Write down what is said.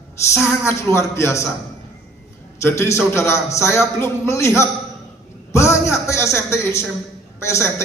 Sangat luar biasa. Jadi saudara, saya belum melihat banyak PSMT.